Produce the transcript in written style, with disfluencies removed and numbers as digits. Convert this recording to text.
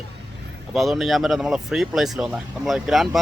അപ്പോൾ അതുകൊണ്ട് ഞാൻ വരാം നമ്മളെ ഫ്രീ പ്ലേസിൽ വന്നേ, നമ്മളെ ഗ്രാൻഡ്.